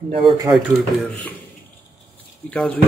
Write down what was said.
Never try to repair, because we